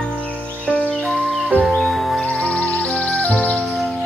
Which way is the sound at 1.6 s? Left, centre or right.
Centre.